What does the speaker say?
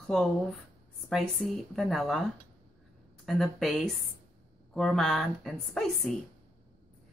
Clove, Spicy Vanilla, and the base, Gourmand and Spicy.